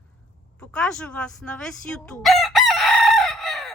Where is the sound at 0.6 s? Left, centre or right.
Centre.